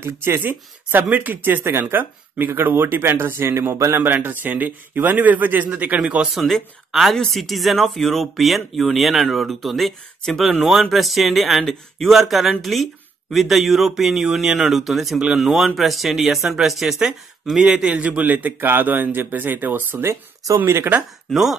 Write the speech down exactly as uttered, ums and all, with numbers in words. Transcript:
Click చేసి submit click చేస్తే కనుక మీకు ఇక్కడ ఓటీపీ ఎంటర్ చేయండి, mobile number enter చేయండి. ఇవన్నీ వెరిఫై చేసిన తర్వాత ఇక్కడ మీకు వస్తుంది, "Are you citizen of European Union?" అని అడుగుతుంది. సింపుల్ గా నో అని ప్రెస్ చేయండి. And "You are currently with the European Union" అడుగుతుంది. సింపుల్ గా నో అని ప్రెస్ చేయండి. ఎస్ అని ప్రెస్ చేస్తే మీరైతే ఎలిజిబుల్ అయితే కాదు అని చెప్పేసి అయితే వస్తుంది. సో మీరు ఇక్కడ నో.